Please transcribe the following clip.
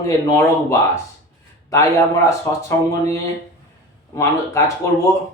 নরকবাস। তাই আমরা সৎসঙ্গ নিয়ে মানুষ কাজ করব।